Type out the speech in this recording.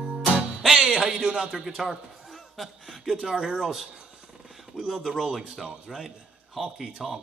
Hey, how you doing out there, Guitar Heroes? We love the Rolling Stones, right? Honky Tonk.